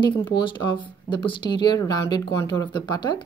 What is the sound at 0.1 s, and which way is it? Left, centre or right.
Speech, centre.